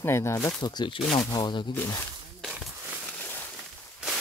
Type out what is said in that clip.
Này là đất thuộc dự trữ lòng hồ rồi quý vị này.